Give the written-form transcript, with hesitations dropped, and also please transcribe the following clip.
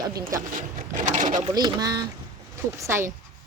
เอาดินจากกระถางสตรอเบอรี่มาทุบใส่